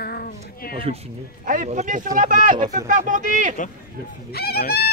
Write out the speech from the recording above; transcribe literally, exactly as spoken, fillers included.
Moi, je vais le filmer. Allez, premier sur la balle, ne peut pas rebondir. Je vais le filmer. Ouais.